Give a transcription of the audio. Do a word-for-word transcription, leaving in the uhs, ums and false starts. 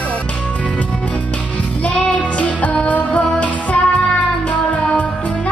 Leci obok samolotu.